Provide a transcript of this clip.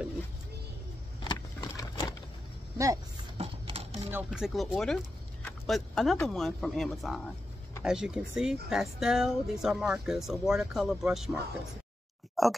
Next, in no particular order, but another one from Amazon. As you can see, pastel, these are markers, or watercolor brush markers. Okay.